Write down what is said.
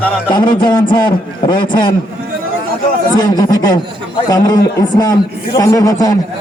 Kamruzzaman sir রয়েছেন CMG থেকে, কামরুল ইসলাম, কামরুল হোসেন।